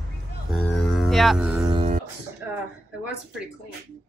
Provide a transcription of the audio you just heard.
Yeah. It was pretty clean.